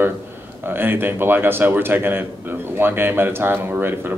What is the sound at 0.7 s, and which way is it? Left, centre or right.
Speech, right.